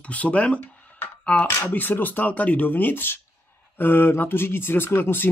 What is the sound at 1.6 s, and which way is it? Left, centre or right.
Speech, left.